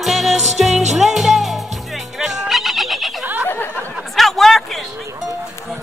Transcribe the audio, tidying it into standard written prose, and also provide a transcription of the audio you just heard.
Met a strange lady. Drink, you ready? It's not working.